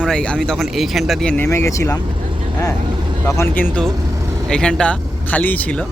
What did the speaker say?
আমি তখন এইখানটা দিয়ে নেমে গেছিলাম, হ্যাঁ, তখন কিন্তু এইখানটা খালিই ছিল।